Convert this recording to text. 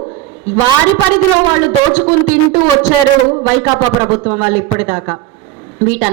వారి పరిధిలో వాళ్ళు దోచుకుని తింటూ వచ్చారు వైకాపా ప్రభుత్వం వాళ్ళు ఇప్పటిదాకా.